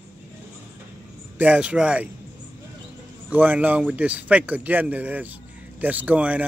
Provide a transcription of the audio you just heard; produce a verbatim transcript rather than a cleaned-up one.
That's right. Going along with this fake agenda that's, that's going on.